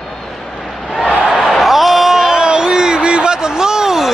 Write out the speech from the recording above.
Oh, we about to lose.